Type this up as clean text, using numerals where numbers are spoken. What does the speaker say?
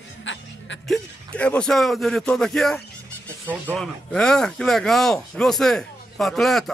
Você é o diretor daqui, é? Sou o dono. É, que legal. E você, atleta?